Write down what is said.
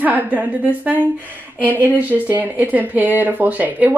I've done to this thing, and it is just in pitiful shape. It